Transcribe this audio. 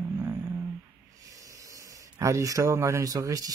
Naja. Ja, die Steuerung habe ich noch nicht so richtig.